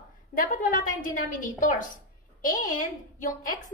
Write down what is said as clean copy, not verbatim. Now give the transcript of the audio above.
Dapat wala tayong denominators. And yung x